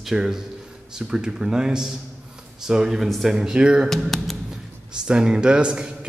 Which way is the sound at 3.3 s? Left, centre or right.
Centre.